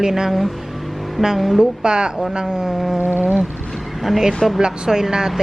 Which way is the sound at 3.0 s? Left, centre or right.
Right.